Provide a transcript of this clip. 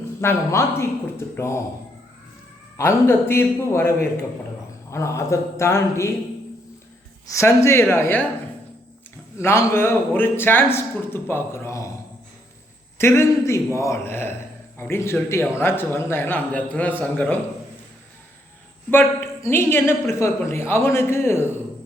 நாங்கள் மாற்றி கொடுத்துட்டோம், அந்த தீர்ப்பு வரவேற்கப்படலாம். ஆனால் அதை தாண்டி சஞ்சய் ராயை நாங்கள் ஒரு சான்ஸ் கொடுத்து பார்க்குறோம், திருந்தி வாழ அப்படின்னு சொல்லிட்டு எவனாச்சும் வந்தாங்கன்னா அந்த இடத்துல சங்கடம். பட் நீங்கள் என்ன ப்ரிஃபர் பண்ணுறீங்க? அவனுக்கு?